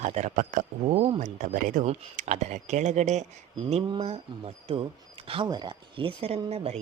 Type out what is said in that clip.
ಅದರ ಪಕ್ಕ ಓಂ ಅಂತ ಬರೆದು ಅದರ ಕೆಳಗಡೆ ನಿಮ್ಮ ಮತ್ತು ಅವರ ಹೆಸರನ್ನು.